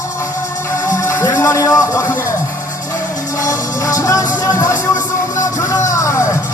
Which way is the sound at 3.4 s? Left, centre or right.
Left.